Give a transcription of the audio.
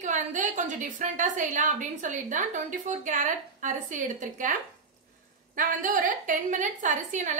வந்து கொஞ்சம் டிஃப்ரெண்ட்டாக செய்யலாம் அப்படின்னு சொல்லிட்டு தான் 24 கேரட் அரிசி எடுத்திருக்கேன். நான் வந்து ஒரு 10 மினிட்ஸ் அரிசியை நல்லா